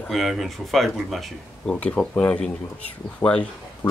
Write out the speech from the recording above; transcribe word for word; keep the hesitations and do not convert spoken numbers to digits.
Pwen an jwenn chofaj pou l mache. Ok, fòk pwen an jwenn chofaj.